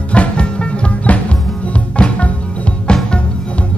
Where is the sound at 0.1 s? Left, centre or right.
Left.